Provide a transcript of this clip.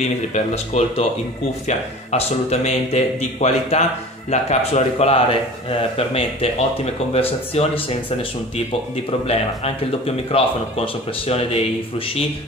Per l'ascolto in cuffia assolutamente di qualità. La capsula auricolare permette ottime conversazioni senza nessun tipo di problema. Anche il doppio microfono con soppressione dei frusci.